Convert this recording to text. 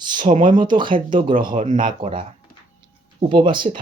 সময় মতো খাদ্য গ্রহণ না করা, উপবাসে।